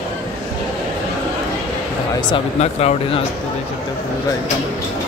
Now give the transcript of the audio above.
भाई साहब इतना क्राउड है ना, तो देख सकते हो पूरा एकदम।